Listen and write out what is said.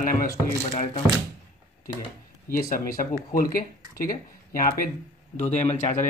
मैं उसको भी बता देता हूँ, ठीक है। ये सब मैं सबको खोल के, ठीक है, यहाँ पे 2-2 ml charger.